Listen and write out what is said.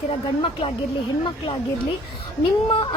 ಗಂಡ್ಮಕ್ಳಾಗಿರಲಿ, ಹೆಣ್ಮಕ್ಳಾಗಿರಲಿ, ನಿಮ್ಮ.